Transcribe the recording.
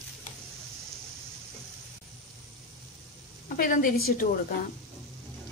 അപ്പോൾ ഇതും തിരിച്ചിട്ട് കൊടുക്കാം.